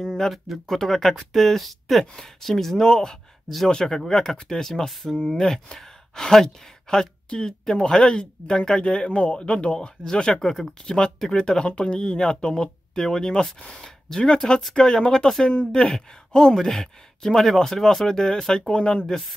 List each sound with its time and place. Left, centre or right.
0.3 s speech: centre
18.7 s speech: left
19.0 s speech: centre